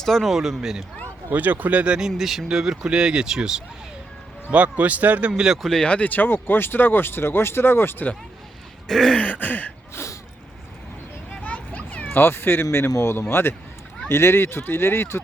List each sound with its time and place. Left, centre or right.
0.0 s speech: centre
1.3 s a man's voice: right
2.0 s speech: centre
4.5 s a man's voice: right
5.6 s speech: centre
5.9 s speech: left
8.9 s speech: centre
9.1 s throat clearing: left
9.9 s a sound: left
11.3 s children playing: left
12.1 s speech: left